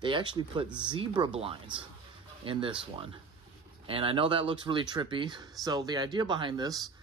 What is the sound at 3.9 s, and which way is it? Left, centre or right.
Speech, centre.